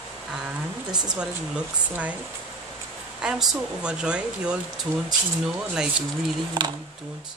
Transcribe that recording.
And this is what it looks like. I am so overjoyed. You all don't know, like really, really don't.